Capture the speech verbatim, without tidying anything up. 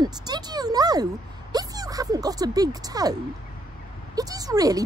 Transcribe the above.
Did you know if you haven't got a big toe, it is really